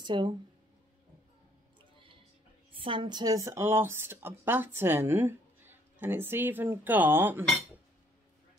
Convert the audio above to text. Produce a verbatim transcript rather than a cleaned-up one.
Still. Santa's Lost Button, and it's even got